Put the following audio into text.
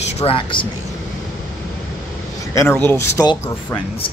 Distracts me. And her little stalker friends.